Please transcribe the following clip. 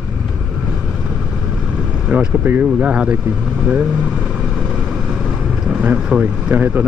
Eu acho que eu peguei o lugar errado aqui. Foi, tem um retorno.